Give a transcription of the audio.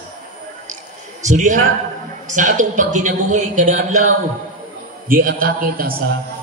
So diha sa atong pagkinabuhi kada adlaw, giatake ta sa